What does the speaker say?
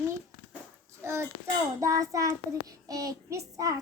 14 7 21.